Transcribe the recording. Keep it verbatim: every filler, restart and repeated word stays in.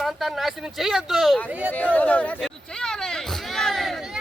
ప్రాంతాన్ని నాశనం చేయొద్దు, చేయాలి.